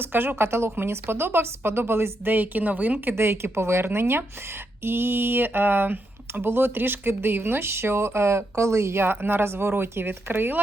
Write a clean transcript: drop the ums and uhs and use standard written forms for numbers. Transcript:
Скажу, каталог мені сподобався, сподобались деякі новинки, деякі повернення. І було трішки дивно, що коли я на розвороті відкрила,